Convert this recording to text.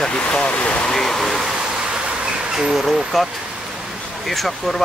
Itt tarlón lévő órókat, és akkor.